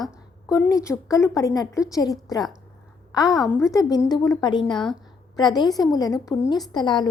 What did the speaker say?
కొన్ని చుక్కలు పడినట్లు చరిత్ర. ఆ అమృత బిందువులు పడిన ప్రదేశములను పుణ్యస్థలాలు.